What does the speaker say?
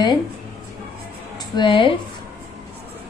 12.